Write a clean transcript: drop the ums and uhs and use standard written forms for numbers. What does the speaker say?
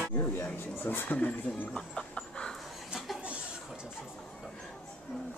Your reaction sometimes.